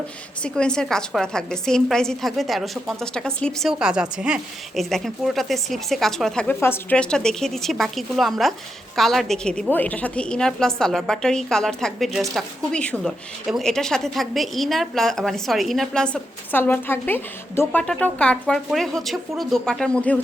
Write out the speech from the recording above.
সিকোয়েন্সের কাজ করা থাকবে। সেম প্রাইসই থাকবে 1350 টাকা। স্লিপসেও কাজ আছে। হ্যাঁ, এই যে দেখেন, পুরোটাতে স্লিপসে কাজ করা থাকবে। ফার্স্ট ড্রেসটা দেখিয়ে দিচ্ছি, বাকিগুলো আমরা কালার দেখিয়ে দিব। এটার সাথে inner plus salwar, buttery colour থাকবে। ড্রেসটা খুবই সুন্দর এবং এটার সাথে থাকবে ইনার প্লাস, মানে sorry, inner plus salwar থাকবে। দোপাট্টাটাও কাট ওয়ার্ক করে হচ্ছে, পুরো দোপাট্টার মধ্যে।